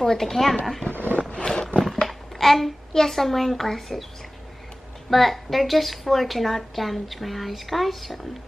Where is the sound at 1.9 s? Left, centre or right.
Centre.